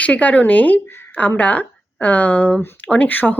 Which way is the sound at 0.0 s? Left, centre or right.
Left.